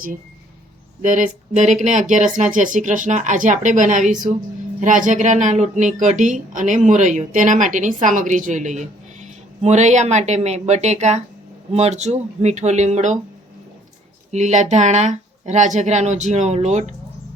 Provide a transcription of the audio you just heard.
દરેકને અગિયારસના જય શ્રી કૃષ્ણ. આજે આપણે બનાવીશું રાજગરાના લોટની કઢી અને મોરૈયો. તેના માટેની સામગ્રી જોઈ લઈએ. મોરૈયા માટે મેં બટેકા, મરચું, મીઠો લીમડો, લીલા ધાણા, રાજગરાનો ઝીણો લોટ.